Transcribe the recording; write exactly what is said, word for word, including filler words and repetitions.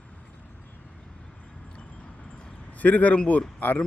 சிறுகரும்பூர் அரும்.